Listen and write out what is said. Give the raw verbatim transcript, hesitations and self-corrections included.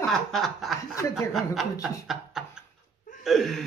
Yo te con los cuchillos.